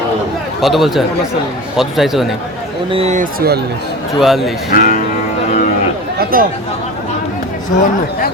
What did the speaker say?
কত বলছেন? কত চাইছে উনি? উনি 44। 44। কত? 54।